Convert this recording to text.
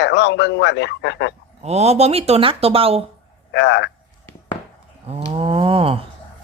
ลองเบิ่งงวดนี่ อ๋อบ่มีตัวหนักตัวเบา เออ อ๋อ